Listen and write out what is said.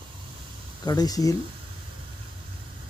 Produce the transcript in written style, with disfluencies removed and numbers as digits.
கடைசியில்.